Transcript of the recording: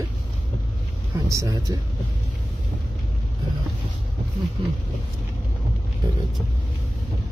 Hangi saati? Evet.